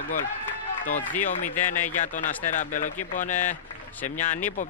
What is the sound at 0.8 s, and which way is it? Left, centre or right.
Speech, left.